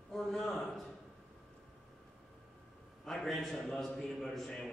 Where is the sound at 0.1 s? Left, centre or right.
Centre.